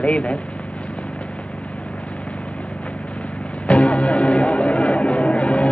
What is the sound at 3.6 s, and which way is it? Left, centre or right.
Music, left.